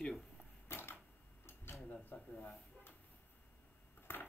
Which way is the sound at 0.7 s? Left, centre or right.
Left.